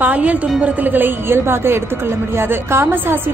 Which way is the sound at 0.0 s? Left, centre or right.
Right.